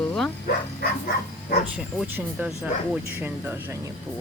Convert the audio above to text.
Очень, очень даже неплохо.